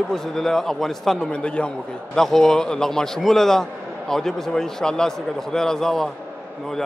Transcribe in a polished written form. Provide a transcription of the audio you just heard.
پسې د افغانستان نمایندګي هم وکړي. دا خو لغمان شموله ده او دې پسې به انشاءالله چې که د خدای رضا وه نو.